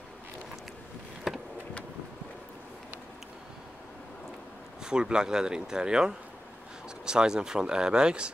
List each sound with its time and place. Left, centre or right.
1.3 s vehicle: centre
4.8 s speech: centre